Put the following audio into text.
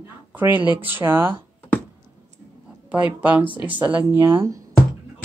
Acrylic siya. 5 pounds, isa lang yan.